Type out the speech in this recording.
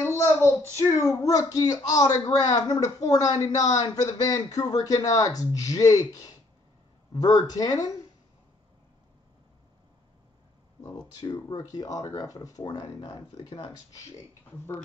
Level 2 rookie autograph, number to 499 for the Vancouver Canucks, Jake Virtanen. Level 2 rookie autograph at a 499 for the Canucks, Jake